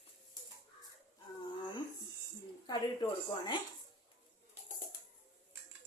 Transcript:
കടുകിട്ട് കൊടുക്കുവാണേ.